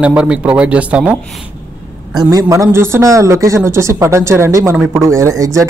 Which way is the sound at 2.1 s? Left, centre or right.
Right.